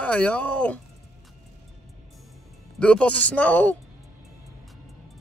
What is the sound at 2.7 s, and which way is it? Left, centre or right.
Speech, centre.